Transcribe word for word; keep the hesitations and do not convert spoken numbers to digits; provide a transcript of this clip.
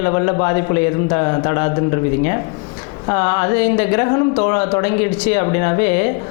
லெவலில் பாதிப்புகளை எதுவும் த தடாதுன்ற விதிங்க. அது இந்த கிரகணம் தொ தொடங்கிடுச்சு அப்படின்னாவே.